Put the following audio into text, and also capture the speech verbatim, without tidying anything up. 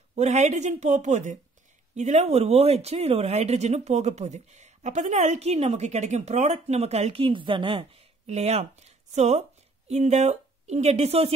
ஒரு ஹைட்ரஜன் போக போகுது, இதில் ஒரு ஓஹெச்சும் இதில் ஒரு ஹைட்ரஜனும் போக போகுது. அப்போ தானே அல்கீன் நமக்கு கிடைக்கும். ப்ராடக்ட் நமக்கு அல்கீன்ஸ் தானே இல்லையா? ஸோ இந்த இங்கே டிசோசியேட்.